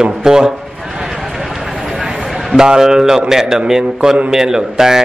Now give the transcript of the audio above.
ចំពោះដល់លោកអ្នកដែលមានគុណ មានលោកតា។